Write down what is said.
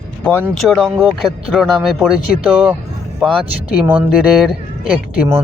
পঞ্চরঙ্গ ক্ষেত্র নামে পরিচিত পাঁচটি মন্দিরের একটি।